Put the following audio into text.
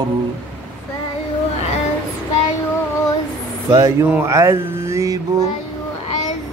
فيعذب.